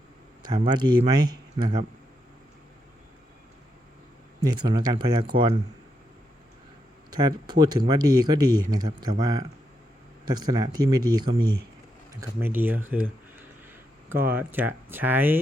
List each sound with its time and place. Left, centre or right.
0.4 s speech: centre
4.5 s speech: centre
7.1 s speech: centre
14.1 s speech: centre